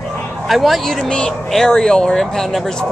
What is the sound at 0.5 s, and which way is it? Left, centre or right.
Speech, centre.